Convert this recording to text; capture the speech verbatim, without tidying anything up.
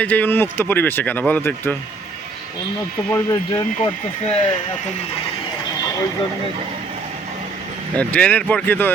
এই যে উন্মুক্ত পরিবেশে কেন বলো তো একটু? উন্মুক্ত পরিবেশ ড্রেন করতেছে এখন, ওই জন্য। ড্রেনের পর কি তো।